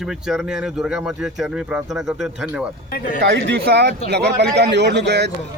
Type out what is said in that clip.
मी चरणी आणि दुर्गा मातेच्या चरणी मी प्रार्थना करतोय. धन्यवाद. काही दिवसात नगरपालिका निवडणूक आहेत.